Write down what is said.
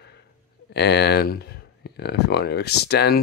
And if you want to extend